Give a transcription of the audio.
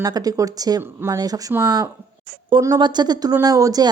কান্নাকাটি করছে, মানে সবসময় অন্য বাচ্চাদের তুলনায় ও যে।